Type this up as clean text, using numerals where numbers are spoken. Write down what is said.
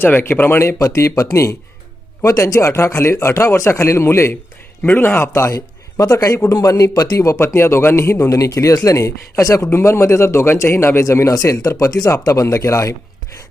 व्याख्येप्रमाणे पती, पत्नी व त्यांची 18 वर्षाखालील मुले मिळून हा हप्ता आहे. मात्र काही कुटुंबांनी पती व पत्नी या दोघांनीही नोंदणी केली असल्याने अशा कुटुंबांमध्ये जर दोघांच्याही नावे जमीन असेल तर पतीचा हप्ता बंद केला आहे.